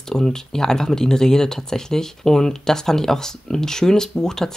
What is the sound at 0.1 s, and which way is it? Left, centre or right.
Speech, centre.